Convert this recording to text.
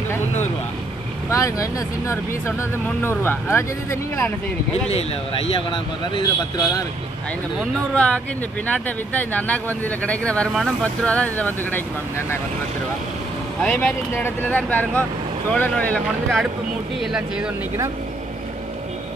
300 ரூபா. பாருங்க, என்ன சின்ன ஒரு பீஸ் ஒன்று வந்து 300 ரூபா. அதாவது இதை நீங்களா என்ன செய்றீங்க? இல்லை இல்லை, ஒரு ஐயா கொண்டாந்து போடுறாரு. இதில் 10 ரூபா தான் இருக்கு. இந்த 300 ரூபாய்க்கு இந்த பின்னாட்டை விற்றா இந்த அண்ணாக்கு வந்து இதில் கிடைக்கிற வருமானம் 10 ரூபா தான் இதில் வந்து கிடைக்குமா இந்த அண்ணாக்கு வந்து 10 ரூபா. அதே மாதிரி இந்த இடத்துல தான் பாருங்க, சோழ நூலையில் கொண்டு வந்துட்டு அடுப்பு மூட்டி எல்லாம் செய்து நிற்கிறோம்.